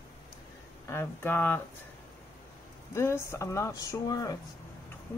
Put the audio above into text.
I've got this, I'm not sure, it's